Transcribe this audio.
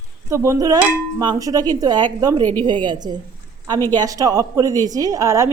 তো বন্ধুরা, মাংসটা কিন্তু একদম রেডি হয়ে গেছে। আমি গ্যাসটা অফ করে দিয়েছি আর আমি